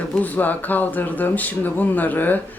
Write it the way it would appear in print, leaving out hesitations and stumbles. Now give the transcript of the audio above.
Buzluğa kaldırdım. Şimdi bunları